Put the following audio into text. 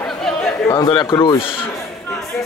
André Cruz.